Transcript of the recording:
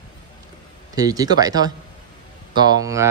Thì chỉ có vậy thôi. Còn.